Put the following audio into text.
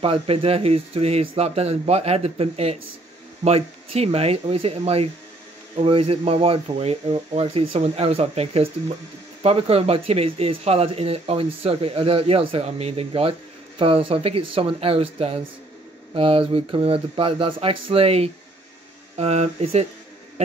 Binder who's doing his lap down, and right ahead of him it's my teammate, or is it my rivalry, or actually someone else, I think, because the because my teammate is highlighted in an orange circle, yellow circle, I mean, then guys. So I think it's someone else then. As we're coming around the back, that's actually, is it?